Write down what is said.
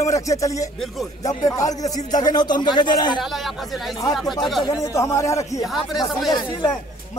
में रखिए, चलिए। बिल्कुल। जब बेकार की रसीद जगह नहीं हो तो हम जगह दे रहे हैं। आपके पास जगह नहीं तो हमारे यहाँ रखिए। यहाँ पर मशीनें सील है।